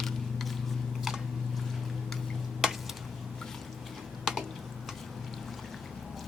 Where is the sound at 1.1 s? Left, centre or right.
Centre.